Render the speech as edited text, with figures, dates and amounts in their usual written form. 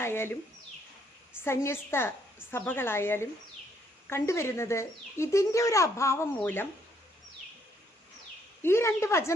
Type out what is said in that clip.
ആയാലും സന്യസ്ത സഭകളായാലും കണ്ടുവരുന്നത് ഇതിന്റെ ഒരു അഭാവം മൂലം ഈ രണ്ട് വചന.